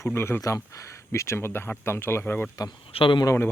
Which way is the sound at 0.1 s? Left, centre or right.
Left.